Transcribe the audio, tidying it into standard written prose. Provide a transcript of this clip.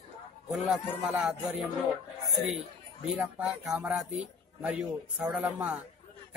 గొల్ల కుర్మల ఆధ్వర్యంలో శ్రీ బీరప్ప కామరాతి మరియు సౌడలమ్మ.